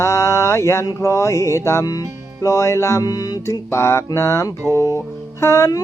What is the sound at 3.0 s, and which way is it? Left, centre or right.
Music, left.